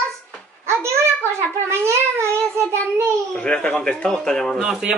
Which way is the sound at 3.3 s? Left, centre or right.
Centre.